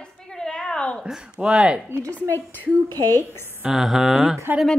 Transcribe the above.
Just figured it out. What? You just make 2 cakes. You cut them in